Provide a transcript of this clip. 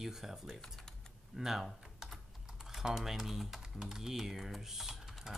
You have lived. Now, how many years?